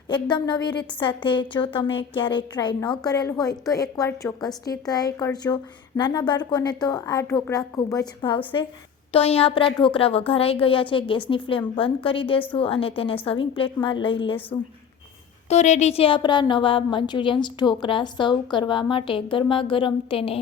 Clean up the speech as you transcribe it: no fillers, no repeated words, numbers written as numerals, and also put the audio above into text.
એકદમ નવી રીત સાથે જો તમે ક્યારેય ટ્રાય ન કરેલ હોય તો એકવાર ચોક્કસથી ટ્રાય કરજો. નાના બાળકોને તો આ ઢોકળા ખૂબ જ ભાવશે. તો અહીંયા આપણા ઢોકળા વઘારાઈ ગયા છે. ગેસની ફ્લેમ બંધ કરી દેશું અને તેને સર્વિંગ પ્લેટમાં લઈ લેશું. તો રેડી છે આપણા નવા મંચુરિયન ઢોકળા સર્વ કરવા માટે. ગરમા ગરમ તેને.